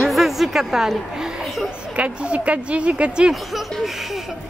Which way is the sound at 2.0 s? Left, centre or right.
Right.